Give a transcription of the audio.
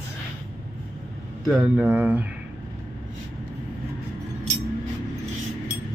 Dan.